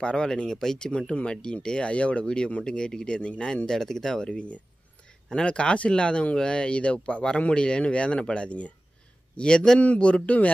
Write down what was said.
பரவாயில்ல, நீங்கள் பயிற்சி மட்டும் மாட்டின்ட்டு ஐயாவோட வீடியோ மட்டும் கேட்டுக்கிட்டே இருந்தீங்கன்னா இந்த இடத்துக்கு தான் வருவீங்க. அதனால் காசு இல்லாதவங்க இதை வர முடியலன்னு வேதனைப்படாதீங்க. எதன் பொருட்டும்.